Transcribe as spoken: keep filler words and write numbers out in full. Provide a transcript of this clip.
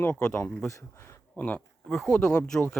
Там без... Вона виходила, бджолка.